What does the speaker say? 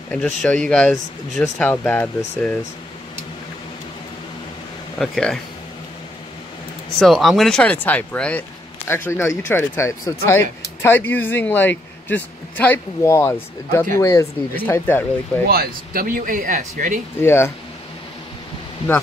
And just show you guys just how bad this is. Okay. So I'm going to try to type, right? Actually, no, you try to type. So type using like, just type WASD, W-A-S-D. Just type that really quick. WAS, W-A-S. You ready? Yeah. Nothing.